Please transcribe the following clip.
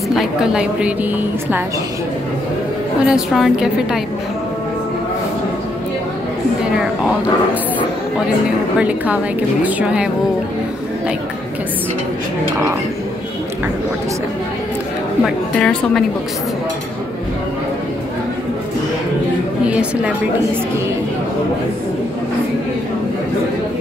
Like a library slash a restaurant cafe type. There are all the books और इनमें ऊपर लिखा हुआ है कि बुक्स जो हैं वो लाइक किस, I don't know what to say, but there are so many books. ये सेलिब्रिटीज़ की।